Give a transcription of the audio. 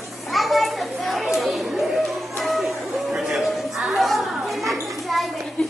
I like the building. You're not the driver.